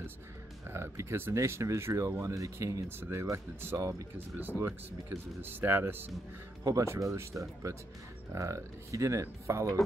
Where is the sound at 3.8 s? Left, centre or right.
Right.